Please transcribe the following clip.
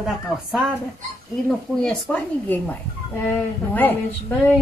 Da calçada e não conheço quase ninguém mais. É, não é? Bem.